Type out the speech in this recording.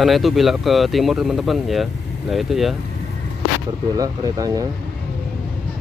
Karena itu belok ke timur teman-teman ya. Nah itu ya, berbelok keretanya.